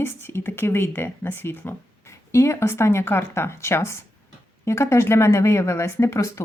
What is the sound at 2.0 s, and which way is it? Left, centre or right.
Speech, left.